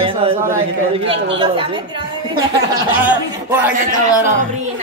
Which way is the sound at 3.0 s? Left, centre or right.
Centre.